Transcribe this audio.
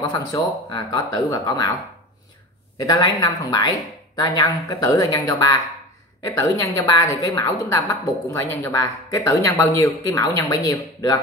Có phân số, có tử và có mẫu. Thì ta lấy 5/7, ta nhân cái tử ta nhân cho 3. Cái tử nhân cho 3 thì cái mẫu chúng ta bắt buộc cũng phải nhân cho 3. Cái tử nhân bao nhiêu, cái mẫu nhân bấy nhiêu, được không?